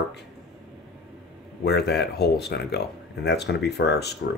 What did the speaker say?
Where that hole is going to go, and that's going to be for our screw.